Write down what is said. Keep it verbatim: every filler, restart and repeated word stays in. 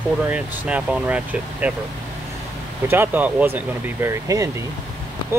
Quarter inch snap-on ratchet ever, which I thought wasn't gonna be very handy, but